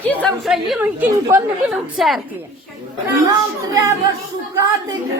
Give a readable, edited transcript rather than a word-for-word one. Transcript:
Ті за Україну, які ніколи не були в церкві. Нам треба шукати.